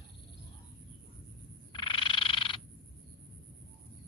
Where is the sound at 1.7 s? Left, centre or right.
Centre.